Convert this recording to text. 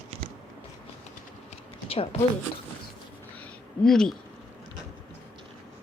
자, 보여드리도록 하겠습니다. 유리.